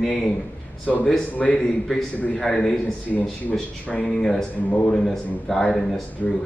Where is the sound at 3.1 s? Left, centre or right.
Centre.